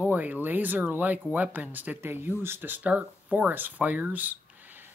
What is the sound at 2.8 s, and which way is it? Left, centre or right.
Speech, centre.